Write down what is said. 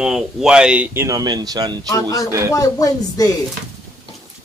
Why he no mention Tuesday? And why Wednesday?